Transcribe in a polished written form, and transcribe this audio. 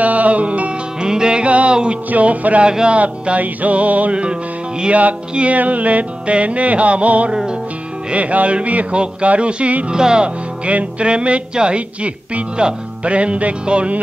De gaucho, fragata y sol, y a quien le tenés amor es al viejo Carucita, que entre mechas y chispitas prende con.